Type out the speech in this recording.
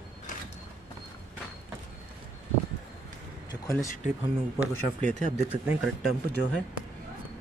जो खोलने से ट्रिप हमने ऊपर को शिफ्ट लिए थे, अब देख सकते हैं करेक्ट हमको जो है।